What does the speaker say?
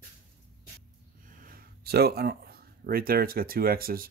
So I don't, right there, it's got two X's.